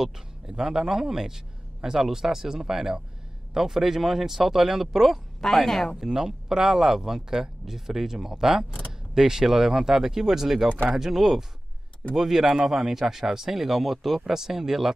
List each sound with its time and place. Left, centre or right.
0.0 s a man's voice: right
5.4 s speech: centre
5.9 s speech: centre